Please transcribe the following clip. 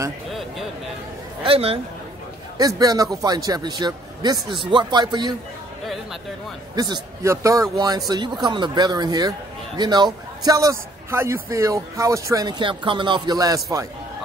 Good, good, man. Hey, man. It's Bareknuckle Fighting Championship. This is what fight for you? This is my third one. This is your third one, so you becoming a veteran here. Yeah. You know, tell us how you feel. How is training camp coming off your last fight?